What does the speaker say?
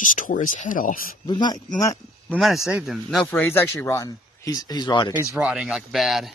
Just tore his head off. We might have saved him. No, for real, he's actually rotten. He's rotted. He's rotting like bad.